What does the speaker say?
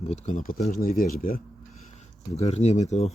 Budka na potężnej wierzbie. Wgarniemy to.